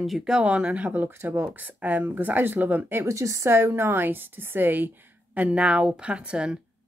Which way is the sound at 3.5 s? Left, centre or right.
Right.